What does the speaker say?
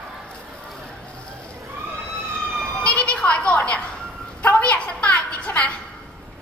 นี่ที่พี่คอยโกรธเนี่ย เพราะว่าพี่อยากฉันตายจริงใช่ไหม?